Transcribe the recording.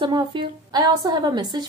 Some of you. I also have a message.